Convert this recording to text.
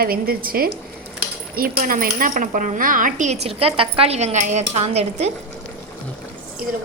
வெந்துருச்சு. இப்போ நம்ம என்ன பண்ண போகிறோம்னா, ஆட்டி வச்சுருக்க தக்காளி வெங்காயம் சாந்து எடுத்து இதில்.